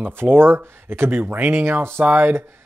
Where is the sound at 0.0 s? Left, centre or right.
Right.